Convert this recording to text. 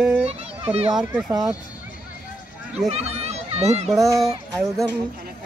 परिवार के साथ एक बहुत बड़ा आयोजन।